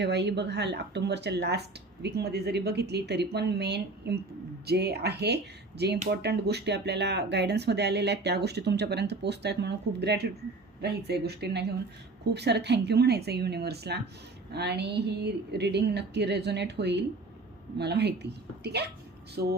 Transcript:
जेव्हाही बघाल, ऑक्टोबरच्या लास्ट वीकमध्ये जरी बघितली तरी पण मेन जे आहे, जे इम्पॉर्टंट गोष्टी आपल्याला गायडन्समध्ये आलेल्या आहेत, त्या गोष्टी तुमच्यापर्यंत पोचत आहेत. म्हणून खूप ग्रॅटिट्यूड राहायचं आहे गोष्टींना घेऊन, खूप सारं thank you म्हणायचं आहे युनिवर्सला आणि ही रिडिंग नक्की रेझोनेट होईल मला माहिती. ठीक आहे, सो.